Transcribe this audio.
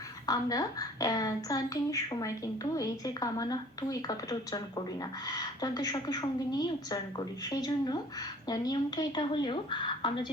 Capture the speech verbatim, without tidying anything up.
আমরা চ্যান্টিং এর সময় কিন্তু এই যে কামানা তু এই কথাটা উচ্চারণ করি না, দন্তের সঙ্গে সঙ্গে নিয়েই উচ্চারণ করি। সেই জন্য নিয়মটা এটা হলেও আমরা।